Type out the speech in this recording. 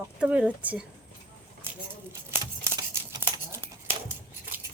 রক্ত বেরোচ্ছে।